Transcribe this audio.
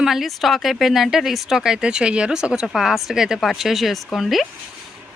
మళ్ళీ స్టాక్ అయిపోయిందంటే రీస్టాక్ అయితే చెయ్యరు. సో కొంచెం ఫాస్ట్గా అయితే పర్చేస్ చేసుకోండి.